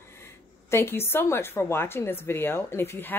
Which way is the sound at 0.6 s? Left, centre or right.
Left.